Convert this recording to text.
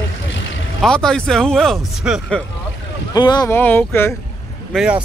I thought you said who else? Whoever. Oh, okay. Man, y'all.